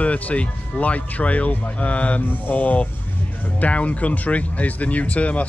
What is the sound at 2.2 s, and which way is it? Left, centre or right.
Speech, left.